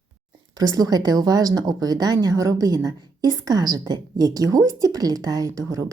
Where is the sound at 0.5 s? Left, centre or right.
Centre.